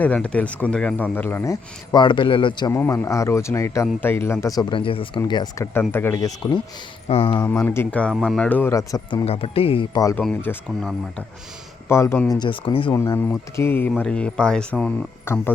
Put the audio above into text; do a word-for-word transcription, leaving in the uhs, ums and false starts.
లేదంటే తెలుసుకుందరు కానీ తొందరలోనే. వాడపల్లి వెళ్ళి వచ్చాము. మన ఆ రోజు నైట్ అంతా ఇల్లంతా శుభ్రం చేసేసుకుని, గ్యాస్ కట్ట అంతా కడిగేసుకుని, మనకి ఇంకా మన్నాడు రథసప్తమి కాబట్టి పాలు పొంగించేసుకున్నాం అనమాట. పాలు పొంగించేసుకుని సూర్యనారాయణమూర్తికి మరి పాయసం కంపల్సరీ.